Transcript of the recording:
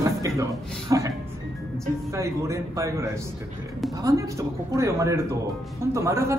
ますけど、はい、実際5連敗ぐらいしてて、ババ抜きとか心読まれると本当丸裸。